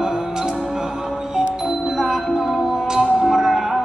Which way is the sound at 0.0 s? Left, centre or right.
Centre.